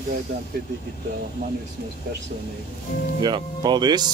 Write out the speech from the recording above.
Gaidām pie digitāla, mani vismaz personīgi. Jā, paldies!